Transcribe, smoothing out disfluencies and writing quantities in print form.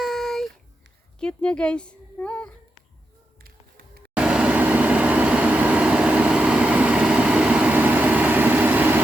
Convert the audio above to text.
Cute niya, guys. Ah.